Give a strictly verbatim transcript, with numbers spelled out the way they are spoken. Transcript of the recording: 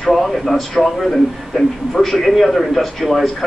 Strong, if not stronger, than, than virtually any other industrialized country.